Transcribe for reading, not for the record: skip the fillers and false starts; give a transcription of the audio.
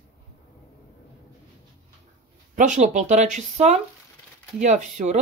Прошло 1,5 часа. Я все